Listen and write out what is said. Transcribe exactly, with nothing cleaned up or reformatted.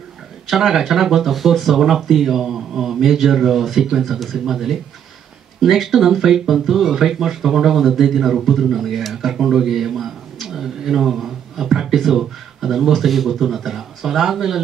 ಚೆನ್ನಾಗಿ ಚೆನ್ನಾಗಿ ಬಂತು. Of course one of the major sequence ಅದು ಸಿನಿಮಾದಲ್ಲಿ. ನೆಕ್ಸ್ಟ್ ನನ್ನ ಫೈಟ್ ಬಂತು. ಫೈಟ್ ಮಾಸ್ಟರ್ ತೊಗೊಂಡೋಗಿ ಒಂದು ಹದಿನೈದು ದಿನ ರುಬ್ಬಿದ್ರು ನನಗೆ, ಕರ್ಕೊಂಡೋಗಿ ಮ- ಏನೋ ಪ್ರಾಕ್ಟೀಸು ಅದು ಅನುಭವಿಸ್ದಂಗೆ ಗೊತ್ತು ಅನ್ನೋ ಥರ. ಸೊ ಅದಾದಮೇಲೆ.